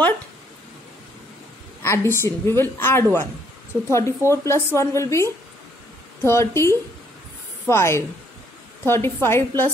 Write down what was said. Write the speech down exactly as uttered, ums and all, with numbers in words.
What? Addition. We will add one. So thirty-four plus one will be thirty-five. thirty-five plus